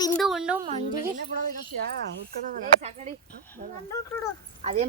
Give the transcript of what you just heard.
ಇಂದು ಉಂಡು ಮಂಜುಗೆ. ಅದೇ.